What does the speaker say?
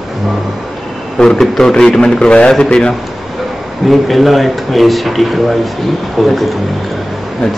ہور کتوں ٹریٹمنٹ کروایا سی پہلاں؟ نہیں، پہلاں ایتھوں ACT کروائی سی، ہور کتوں نہیں کرایا۔